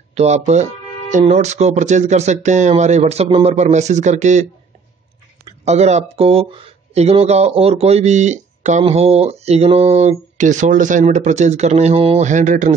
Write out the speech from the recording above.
तो आप इन नोट्स को परचेज कर सकते हैं हमारे व्हाट्सएप नंबर पर मैसेज करके। अगर आपको इग्नू का और कोई भी काम हो, इग्नू के sold assignment purchase करने हो, हैंड रिटन।